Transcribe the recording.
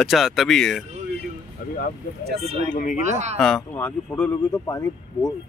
अच्छा, तभी है। अभी आप जब ऐसे बोट घूमेगी ना, हाँ, तो वहाँ की फोटो लोगे तो पानी।